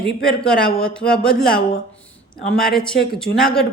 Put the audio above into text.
Repair કરાવો અથવા બદલાવો. અમારે છેક જુનાગઢ.